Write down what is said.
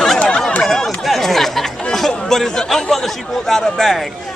Like, what the hell is that? But it's an umbrella she pulled out of her bag.